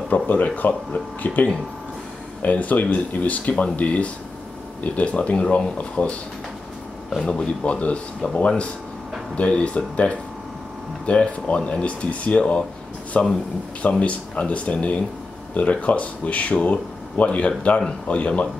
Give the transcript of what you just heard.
Proper record keeping. And so if you skip on this, if there's nothing wrong, of course, nobody bothers. But once there is a death on anesthesia or some misunderstanding, the records will show what you have done or you have not.